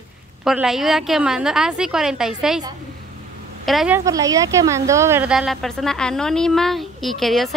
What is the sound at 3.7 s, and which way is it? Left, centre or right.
A woman's voice, centre.